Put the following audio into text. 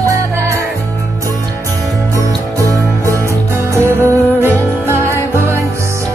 Weather. Quiver in my voice.